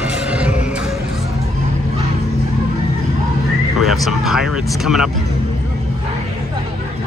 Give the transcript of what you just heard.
We have some pirates coming up.